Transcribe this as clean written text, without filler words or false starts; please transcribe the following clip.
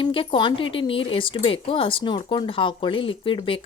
ನಿಮಗೆ ಕ್ವಾಂಟಿಟಿ ನೀರು ಎಷ್ಟು ಬೇಕು ಅಷ್ಟು ನೋಡ್ಕೊಂಡು ಹಾಕ್ಕೊಳ್ಳಿ. ಲಿಕ್ವಿಡ್.